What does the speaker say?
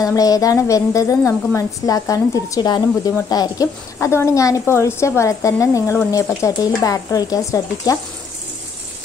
നമ്മൾ ഏതാണ് വെന്തതെന്ന് നമുക്ക് മനസ്സിലാക്കാനും തിരിച്ചിടാനും ബുദ്ധിമുട്ടായിരിക്കും. അതുകൊണ്ട് ഞാനിപ്പോൾ ഒഴിച്ച പോലെ തന്നെ നിങ്ങൾ ഉണ്ണിയപ്പച്ചട്ടിയിൽ ബാറ്റർ ഒഴിക്കാൻ ശ്രദ്ധിക്കുക.